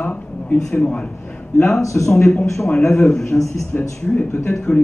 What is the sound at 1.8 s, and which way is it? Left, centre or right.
Speech, left.